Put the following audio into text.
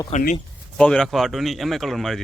લોખંડની પગ રાખવા હાટુની, એમાંય કલર મારી દીધો.